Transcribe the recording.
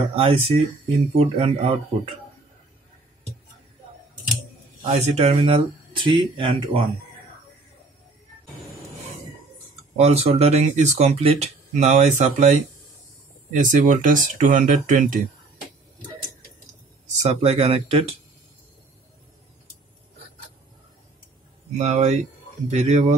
IC input and output. IC terminal 3 and 1. All soldering is complete. Now I supply AC voltage 220. Supply connected. Now I variable.